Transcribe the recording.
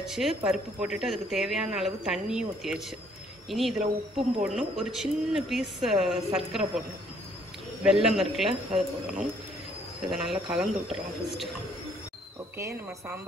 பருப்பு போட்டுட்டு அதுக்கு தேவையான அளவு தண்ணியும் ஊற்றியாச்சு. இனி இதில் உப்பும் போடணும், ஒரு சின்ன பீஸ் சர்க்கரை போடணும், வெல்லம் இருக்குல்ல அதை போடணும். இதை நல்லா கலந்து விட்டுறலாம் ஃபஸ்ட்டு. ஓகே, நம்ம சாம்பார்.